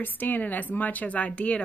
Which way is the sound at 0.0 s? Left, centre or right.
Left.